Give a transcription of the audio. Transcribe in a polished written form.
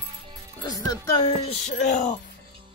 This is the third shelf.